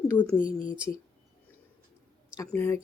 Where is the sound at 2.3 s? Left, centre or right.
Centre.